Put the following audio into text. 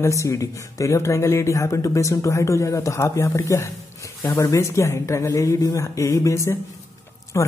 CED। तो area of triangle AED half into base into height हो जाएगा। तो हाफ यहाँ पर क्या है, यहाँ पर बेस क्या है, ट्रायंगल AED में AE base है और।